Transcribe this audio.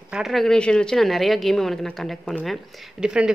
Pattern recognition வச்சு நான் நிறையா கேம் அவனுக்கு நான் கண்டக்ட் பண்ணுவேன். டிஃப்ரெண்ட்.